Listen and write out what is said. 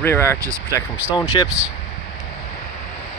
Rear arches protect from stone chips.